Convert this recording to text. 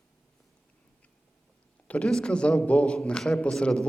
Тоді сказав Бог: нехай посеред